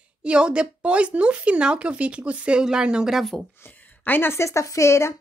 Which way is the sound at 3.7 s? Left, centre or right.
Left.